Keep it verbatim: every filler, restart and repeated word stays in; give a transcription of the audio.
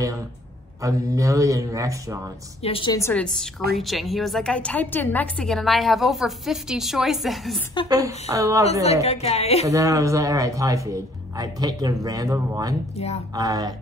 A million restaurants. Yeah, Shane started screeching. He was like, I typed in Mexican and I have over fifty choices. I love it. I was like, okay. And then I was like, all right, Thai food. I picked a random one. Yeah. Uh,